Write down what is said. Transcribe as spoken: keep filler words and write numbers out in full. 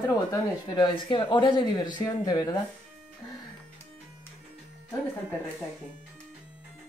Botones, pero es que horas de diversión, de verdad. ¿Dónde está el perrete aquí?